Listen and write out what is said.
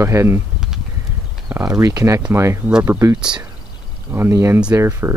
Go ahead and reconnect my rubber boots on the ends there for